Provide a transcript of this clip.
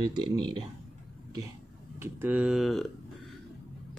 Teknik dia. Okey, kita.